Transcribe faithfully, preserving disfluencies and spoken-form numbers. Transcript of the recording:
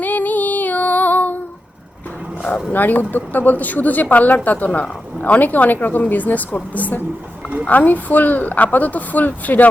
নিও। নারী উদ্যোক্তা বলতে শুধু যে পার্লার তা তো না, অনেকে অনেক রকম বিজনেস করতেছে। আমি ফুল আপাতত ফুল ফ্রিডম।